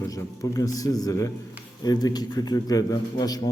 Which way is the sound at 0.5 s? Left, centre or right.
Centre.